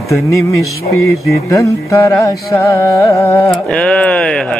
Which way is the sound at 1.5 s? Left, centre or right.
Left.